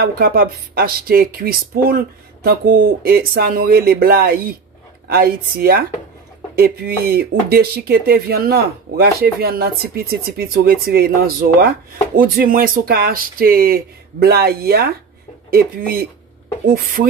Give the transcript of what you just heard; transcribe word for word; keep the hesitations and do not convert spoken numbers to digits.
Ou kapab achte kwis poul, tankou e, sa nou rele blayi Ayiti a. E pi ou dechikete vyann nan, ou rache vyann nan ti piti ti piti, ou retire nan zo a. Ou di mwens ou ka achte blayi a, e pi ou fri.